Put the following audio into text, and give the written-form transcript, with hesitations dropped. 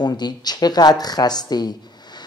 خوندی، چقدر خسته ای.